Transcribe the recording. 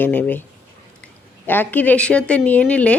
নেবে। একই রেশিওতে নিয়ে নিলে।